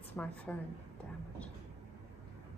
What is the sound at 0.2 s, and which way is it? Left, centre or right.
Speech, centre.